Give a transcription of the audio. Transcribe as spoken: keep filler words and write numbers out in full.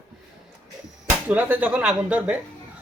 চুলাতে যখন আগুন ধরবে।